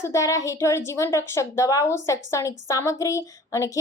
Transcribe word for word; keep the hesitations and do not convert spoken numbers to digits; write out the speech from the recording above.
સુધારા હેઠળ જીવનરક્ષક દવાઓ, શૈક્ષણિક સામગ્રી અને.